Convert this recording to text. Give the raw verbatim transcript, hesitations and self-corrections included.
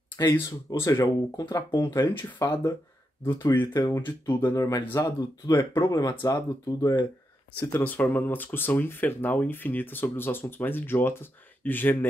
É isso, ou seja, o contraponto, a antifada do Twitter, onde tudo é normalizado, tudo é problematizado, tudo é se transforma numa discussão infernal e infinita sobre os assuntos mais idiotas e genéricos.